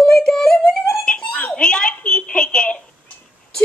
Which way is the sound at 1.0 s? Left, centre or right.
Left.